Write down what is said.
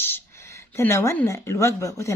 تناولنا الوجبة.